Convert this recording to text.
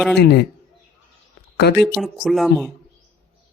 પરણીને કદી પણ ખુલ્લામાં.